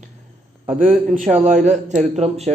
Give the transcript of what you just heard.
അത് ഇൻഷാ അല്ലാഹ് ചരിത്രം.